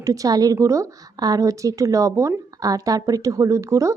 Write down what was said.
একটু চালের গুঁড়ো আর হচ্ছে একটু লবণ আর তারপর একটু হলুদ গুঁড়ো।